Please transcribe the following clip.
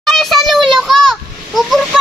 Kayo sa lulo ko! Pupunta.